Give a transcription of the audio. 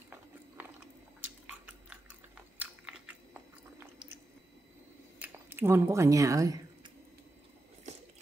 Ngon quá cả nhà ơi.